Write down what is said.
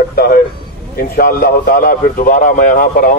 सकता है। इंशाअल्लाह ताला फिर दोबारा मैं यहाँ पर आऊँ।